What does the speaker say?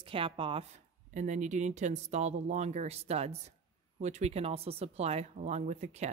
Cap off, and then you do need to install the longer studs, which we can also supply along with the kit.